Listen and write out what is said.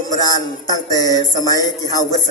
โบราณตั้งแต่สมัยគេហៅវត្ត។